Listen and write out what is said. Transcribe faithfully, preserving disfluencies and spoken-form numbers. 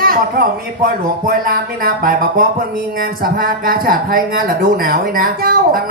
ปอท่อมีปอยหลวงปอยลามนี่นะไปปะปอเพิ่นมีงานสภากาชาติไทยงานฤดูหนาวนี่นะ เจ้า ตั้ง